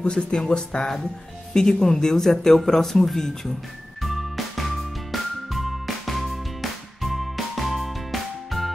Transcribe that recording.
Que vocês tenham gostado. Fique com Deus e até o próximo vídeo.